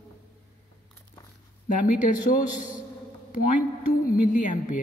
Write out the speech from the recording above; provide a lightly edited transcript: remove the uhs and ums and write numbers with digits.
The ammeter shows 0.2 milliampere.